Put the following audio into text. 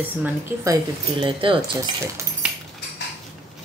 మనకి 550లో అయితే వచ్చేస్తాయి.